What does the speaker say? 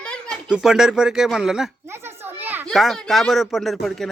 तू पंढरी फडके म्हणला ना? का का बरं पंढरी फडके?